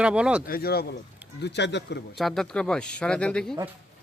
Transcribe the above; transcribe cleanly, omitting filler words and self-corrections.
বলদ। এই জোড়া বলো, দু চার দাঁত করে বয়স। চার দাঁত করে বয়স। সরাই দেন দেখি।